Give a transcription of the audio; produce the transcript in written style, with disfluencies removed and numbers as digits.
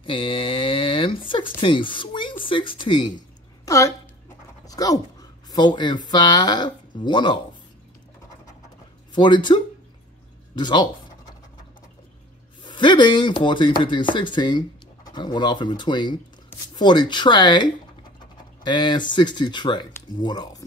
And 16. Sweet 16. All right, let's go. 4 and 5, 1 off. 42, just off. 15, 14, 15, 16. One off in between. 40 tray and 60 tray, one off.